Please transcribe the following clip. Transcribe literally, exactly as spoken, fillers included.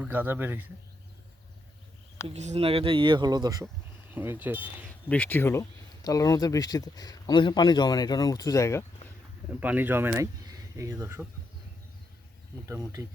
গাঁজা বের হয়েছে। কিছুদিন আগে যে ইয়ে হলো দর্শক, ওই যে বৃষ্টি হলো, তাহলে মধ্যে বৃষ্টিতে আমাদের এখানে পানি জমে নাই, এটা অনেক উঁচু জায়গা, পানি জমে নাই। এই যে দর্শক মোটামুটি।